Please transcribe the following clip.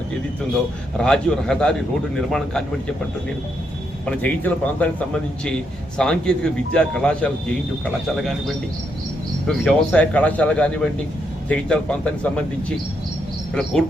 ఏదైతుందో రాజీవ్ రహదారి రోడ్డు నిర్మాణం కానివ్వండి చెప్పంటు నేను. మన జగిత్యాల ప్రాంతానికి సంబంధించి సాంకేతిక విద్యా కళాశాల, జేఎన్టీయూ కళాశాల కానివ్వండి, వ్యవసాయ కళాశాల కానివ్వండి, జగిత్యాల ప్రాంతానికి సంబంధించి ఇక్కడ.